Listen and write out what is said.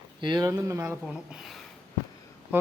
இதுலேருந்து இன்னும் மேலே போகணும்.